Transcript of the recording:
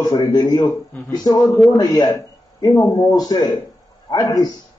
Farageliyo isagoo doonaya inuu Muuse cafis.